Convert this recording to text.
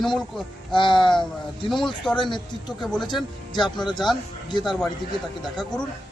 তৃণমূল স্তরের নেতৃত্বকে বলেছেন যে আপনারা যান, গিয়ে তার বাড়িতে গিয়ে তাকে দেখা করুন।